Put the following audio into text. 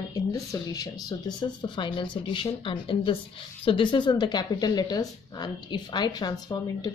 In this solution, so this is the final solution, and in this, so this is in the capital letters, and if I transform into